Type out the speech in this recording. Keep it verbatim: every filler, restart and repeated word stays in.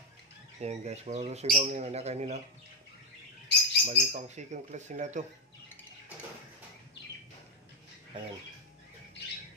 Ayan guys, malulusog naman yung anak nila. Bali pang second class nila to. Ayan.